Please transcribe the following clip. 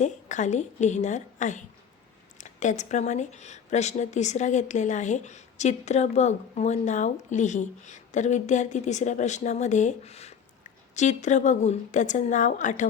खाली लिहिणार आहे. त्याचप्रमाणे प्रश्न तिसरा घेतलेला आहे, चित्र बघ व नाव लिही. तर विद्यार्थी, तिसऱ्या प्रश्नामध्ये चित्र बघून त्याचं नाव आठव.